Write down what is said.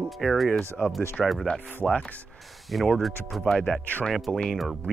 Areas of this driver that flex in order to provide that trampoline or